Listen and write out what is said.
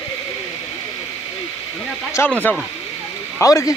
சாப்பிடுங்க சாப்பிடுங்க. அவருக்கு.